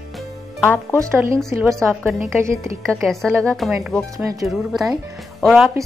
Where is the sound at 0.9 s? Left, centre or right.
Centre.